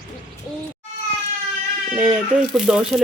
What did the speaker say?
నేనైతే ఇప్పుడు దోశలు.